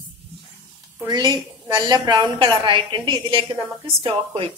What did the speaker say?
ഉള്ളി നല്ല ബ്രൗൺ കളറായിട്ടുണ്ട്. ഇതിലേക്ക് നമുക്ക് സ്റ്റോക്ക് ഒഴിക്കാം.